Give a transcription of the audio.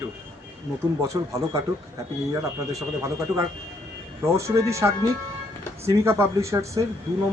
নতুন বছর ভালো কাটুক, happy new year, আপনাদের সকলে ভালো কাটুক। আর রহস্যভেদী সাগ্নিক সিমিকা পাবলিশার্সের 2 নম্বর।